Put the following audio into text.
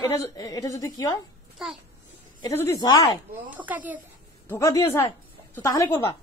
এটা যদি কি হয়, এটা যদি যায়, ধোকা দিয়ে যায়, তো তাহলে করবা।